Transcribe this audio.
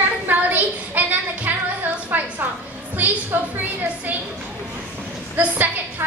Melody and then the Canada Hills Fight Song. Please feel free to sing the second time.